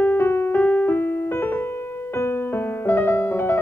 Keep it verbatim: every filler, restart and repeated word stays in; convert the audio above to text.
(no speech)